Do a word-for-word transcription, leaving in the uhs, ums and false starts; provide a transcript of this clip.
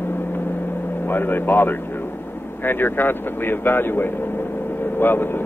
Why do they bother to? And you're constantly evaluated. Well, this is